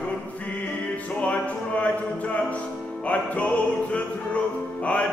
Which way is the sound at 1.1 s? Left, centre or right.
Left.